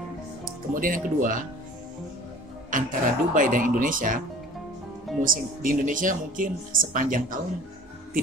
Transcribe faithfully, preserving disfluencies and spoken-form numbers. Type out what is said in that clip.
Kemudian yang kedua, antara Dubai dan Indonesia, musim di Indonesia mungkin sepanjang tahun.